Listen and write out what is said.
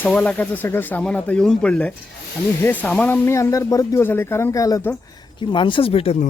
1.25 लाखाचं सगळं सामान आता येऊन पडलं आहे आणि हे सामान आम्ही आणल्यावर बरेच दिवस झाले, कारण काय आलं होतं की माणसंच भेटत नव्हती.